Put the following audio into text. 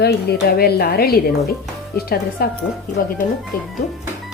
ಇಲ್ಲಿ ರವೆ ಎಲ್ಲ ಅರಳಿದೆ ನೋಡಿ, ಇಷ್ಟಾದರೆ ಸಾಕು. ಇವಾಗ ಇದನ್ನು ತೆಗೆದು.